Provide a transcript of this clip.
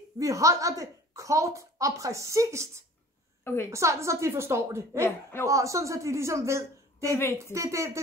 Vi holder det kort og præcist. Okay. Sådan så de forstår det. Ikke? Ja, jo. Og sådan så de ligesom ved, Det er vigtigt. Det.